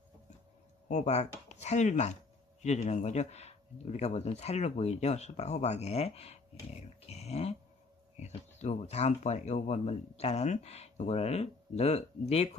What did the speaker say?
호박 살만 줄여주는 거죠. 우리가 보던 살로 보이죠? 호박에 이렇게. 그래서 또 다음번 요번 일단은 요거를 네.